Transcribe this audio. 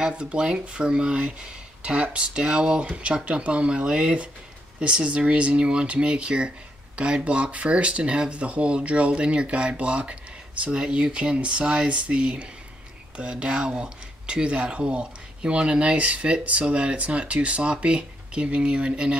I have the blank for my Tapp's dowel chucked up on my lathe. This is the reason you want to make your guide block first and have the hole drilled in your guide block so that you can size the dowel to that hole. You want a nice fit so that it's not too sloppy, giving you an